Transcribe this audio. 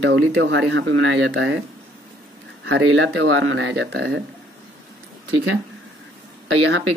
डौली त्यौहार यहाँ पे मनाया जाता है। हरेला त्यौहार मनाया जाता है, ठीक है। और यहाँ पे।